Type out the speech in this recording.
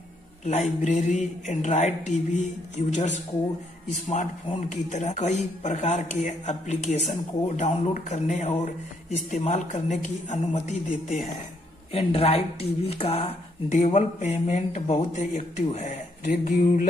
Library Android TV users को smartphone की तरह कई प्रकार के एप्लीकेशन को डाउनलोड करने और इस्तेमाल करने की अनुमति देते हैं। एंड्रॉयड टीवी का डेवलपमेंट बहुत एक्टिव है। रेगुलर।